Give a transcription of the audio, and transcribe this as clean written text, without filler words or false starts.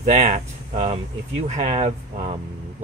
That if you have